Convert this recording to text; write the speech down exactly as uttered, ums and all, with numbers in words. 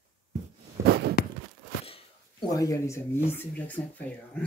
Ouais, les amis, c'est Black Snack Fire.